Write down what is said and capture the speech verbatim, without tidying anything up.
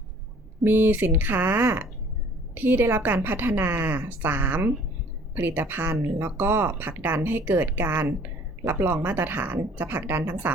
มีสินค้าที่ได้รับการพัฒนา สาม ผลิตภัณฑ์ แล้วก็ผลักดันให้เกิดการรับรองมาตรฐาน จะผลักดันทั้ง